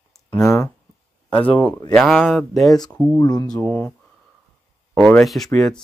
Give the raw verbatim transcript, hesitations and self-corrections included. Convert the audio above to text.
Ne? Also, ja, der ist cool und so. Aber welches Spiel jetzt